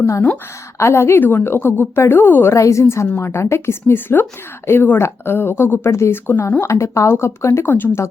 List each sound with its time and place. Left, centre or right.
0.0 s speech: left